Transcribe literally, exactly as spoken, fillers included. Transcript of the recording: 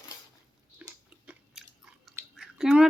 কেনেকুৱা?